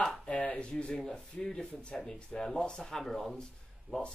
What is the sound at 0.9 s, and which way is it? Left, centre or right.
Speech, centre.